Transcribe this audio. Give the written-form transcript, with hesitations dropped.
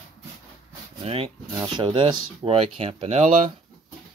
All right, I'll show this. Roy Campanella.